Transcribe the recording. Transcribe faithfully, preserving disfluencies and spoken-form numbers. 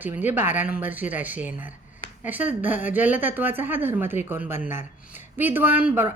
म्हणजे बारा नंबरची राशी येणार. अशा ध जलतत्वाचा हा धर्मत्रिकोण बनणार. विद्वान.